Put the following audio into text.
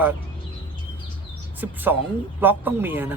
12 ล็อกต้องมีนะ